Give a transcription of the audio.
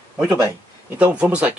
Muito bem, então vamos aqui.